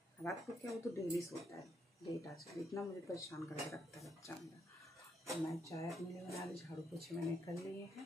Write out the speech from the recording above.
रात को क्या, वो तो डेली सोता है लेट आजकल, इतना मुझे परेशान करके रखता है बच्चा मेरा। तो मैं चाय अपने लिए बना ली, झाड़ू पोछे मैंने कर लिए हैं।